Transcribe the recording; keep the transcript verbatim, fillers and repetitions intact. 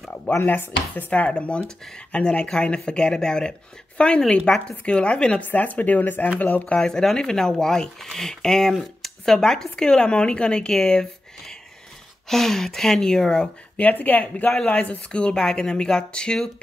unless it's the start of the month, and then I kind of forget about it. Finally, back to school. I've been obsessed with doing this envelope, guys. I don't even know why. Um, so back to school, I'm only gonna give ten euro. We had to get, we got Eliza's school bag, and then we got two.